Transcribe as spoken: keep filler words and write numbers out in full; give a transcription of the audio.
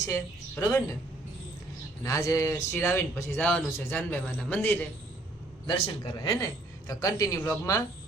છે, બરોબર ને? અને આજે શીર આવીને પછી જવાનું છે જાનબાઈ માના મંદિરે દર્શન કરવા, હે ને? તો કન્ટિન્યુ બ્લોગમાં.